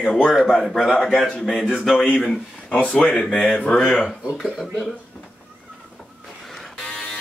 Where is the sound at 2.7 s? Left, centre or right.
Left.